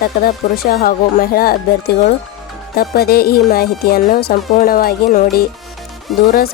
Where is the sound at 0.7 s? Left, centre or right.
Left.